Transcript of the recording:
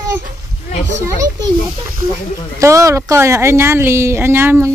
Tôi là coi anh nhá lì anh nhá.